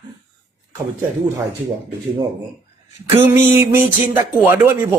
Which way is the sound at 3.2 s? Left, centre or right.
Centre.